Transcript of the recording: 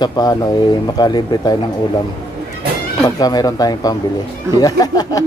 Sa paano eh makalibre tayo ng ulam pagka meron tayong pambili. Yeah.